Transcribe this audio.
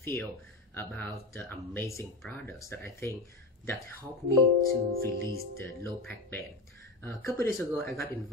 Feel about the amazing products that I think that helped me to release the low back pain. A couple days ago, I got invited.